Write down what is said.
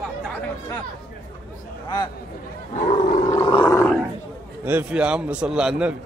تعال ما تخاف، تعال. إيه في يا عم، صلى على النبي.